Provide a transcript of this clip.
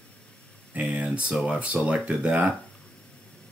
And so I've selected that.